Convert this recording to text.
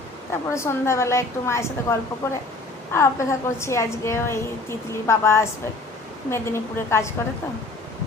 তারপরে সন্ধ্যাবেলা একটু মায়ের সাথে গল্প করে আর অপেক্ষা করছি আজকে ওই তিতলি বাবা আসবে, মেদিনীপুরে কাজ করে তো।